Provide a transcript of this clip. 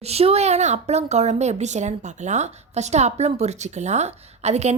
சுவையான அப்பளம் குழம்பு எப்படி செய்யலான்னு பார்க்கலாம். ஃபஸ்ட்டு அப்பளம் பொரிச்சிக்கலாம். அதுக்கு.